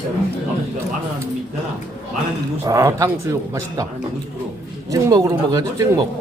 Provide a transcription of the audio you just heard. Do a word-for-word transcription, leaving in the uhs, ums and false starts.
아버지가 만원 있잖아. 만원이 오십. 아, 탕수육 맛있다. 오십 퍼센트. 찍먹으로 먹어야지, 찍먹.